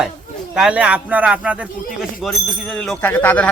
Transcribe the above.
তাহলে আপনারা আপনাদের প্রতিবেশী গরিব দুঃখী যদি লোক থাকে তাদের।